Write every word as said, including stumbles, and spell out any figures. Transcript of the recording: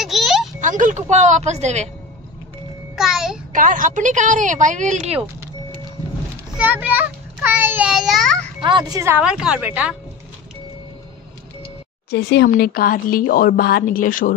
Uncle को क्या वापस देवे? कार। कार अपनी कार है, why will give? सब कार ले लो। हाँ, this is our car बेटा। जैसे हमने कार ली और बाहर निकले शोरूम।